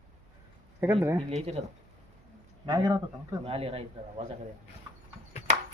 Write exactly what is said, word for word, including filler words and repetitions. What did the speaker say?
ಯಾಕಂದರೆ ಇಲ್ಲಿ ಐತ್ರಿ ಅದು. ಮ್ಯಾಗ ಇರತ್ತ. ಮ್ಯಾಲೆ ಇರ ಐತ್ರಿ ಅದು, ಅವಾಜ್ ಆಗದೆ.